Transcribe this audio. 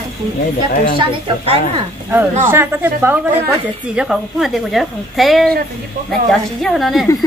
Sao có thể bảo chuyện gì cho cậu cũng là tiền của cháu không thế mẹ cho chị cho nó nè.